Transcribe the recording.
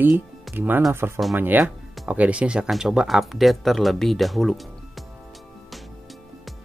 Gimana performanya ya. Oke, di sini saya akan coba update terlebih dahulu.